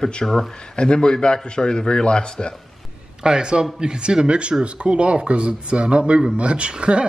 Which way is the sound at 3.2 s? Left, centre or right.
Right.